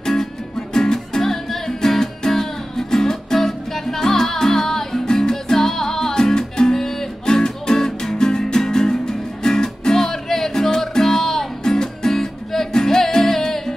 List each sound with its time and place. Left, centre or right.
0.0 s music: centre